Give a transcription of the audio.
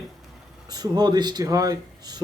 শুভ দৃষ্টি হয়।